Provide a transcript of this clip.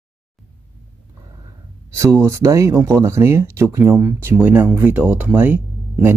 សួស្តីបងប្អូនទាំងគ្នាជួបខ្ញុំជាមួយនឹងវីដេអូថ្មី។ ថ្ងៃ